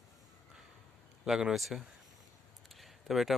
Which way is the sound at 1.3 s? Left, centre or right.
Centre.